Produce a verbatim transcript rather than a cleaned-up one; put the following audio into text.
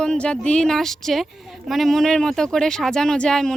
যা দিন আসছে, মানে মনের মতো করে সাজানো যায়।